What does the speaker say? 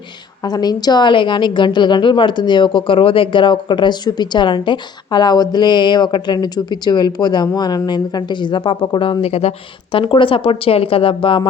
అసలు నించోవాలే కానీ గంటలు గంటలు పడుతుంది ఒక్కొక్క రో దగ్గర ఒక్కొక్క డ్రెస్ చూపించాలంటే. అలా వద్దులే, ఒకటి రెండు చూపించి వెళ్ళిపోదాము అని అన్న. ఎందుకంటే షిజా పాప కూడా ఉంది కదా, తను కూడా సపోర్ట్ చేయాలి కదబ్బా.